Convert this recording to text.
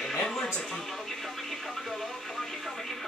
And Edwards, I think. Keep coming, keep coming, go low. Come on, keep coming, keep coming.